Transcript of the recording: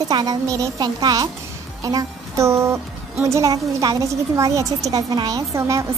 Channel मेरे friend का है ना, तो मुझे लगा कि मुझे डाल देना चाहिए क्योंकि बहुत ही अच्छे स्टिकर्स बनाए हैं। सो मैं उस।